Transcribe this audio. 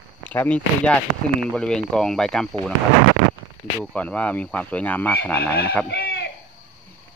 ครับนี่คือหญ้าที่ขึ้นบริเวณกองใบก้ามปูนะครับ ดูก่อนว่ามีความสวยงามมากขนาดไหนนะครับ